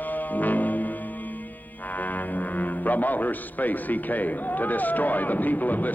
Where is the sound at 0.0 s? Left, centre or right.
Left.